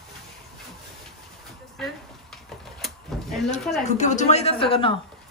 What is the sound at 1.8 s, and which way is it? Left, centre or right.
Speech, centre.